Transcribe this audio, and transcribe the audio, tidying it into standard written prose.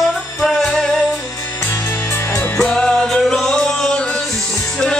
A friend, a brother or a sister.